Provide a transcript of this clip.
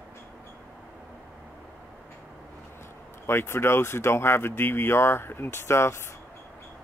Like for those who don't have a DVR and stuff.